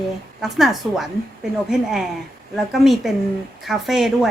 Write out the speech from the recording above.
ลักษณะสวนเป็น open air แล้วก็มีเป็นคาเฟ่ด้วย